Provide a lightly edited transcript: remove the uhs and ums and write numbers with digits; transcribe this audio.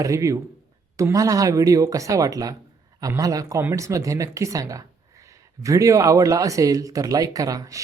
Review. तुम्हाला हा video कसा वाटला, आम्हाला कॉमेंट्समध्ये नक्की सांगा. व्हिडिओ आवडला असेल तर लाईक करा.